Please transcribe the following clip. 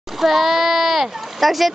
P. Takže.